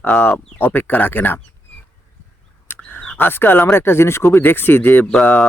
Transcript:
অপেক্ষা রাখে না। আজকাল আমরা একটা জিনিস খুবই দেখছি যে